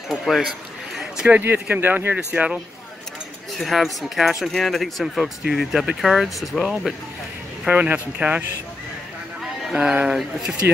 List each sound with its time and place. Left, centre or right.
0.1 s speech: centre
0.9 s a sound: centre
1.3 s speech: right
2.1 s speech: centre
3.5 s speech: centre
7.7 s speech: centre
9.8 s speech: centre